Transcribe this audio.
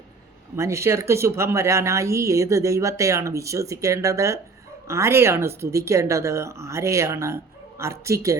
മനുഷ്യർക്ക് ശുഭം വരാനായി ഏത് ദൈവത്തെയാണ് വിശ്വസിക്കേണ്ടത്? ആരെയാണ് സ്തുതിക്കേണ്ടത്? ആരെയാണ് അർച്ചിക്കേണ്ടത്?